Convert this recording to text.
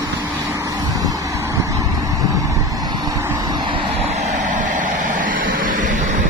(no speech)